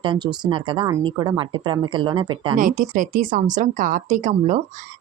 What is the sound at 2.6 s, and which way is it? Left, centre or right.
A woman's voice, right.